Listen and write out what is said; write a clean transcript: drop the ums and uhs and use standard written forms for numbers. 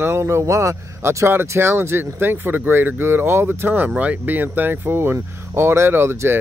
I don't know why. I try to challenge it and think for the greater good all the time, right? Being thankful and all that other jazz.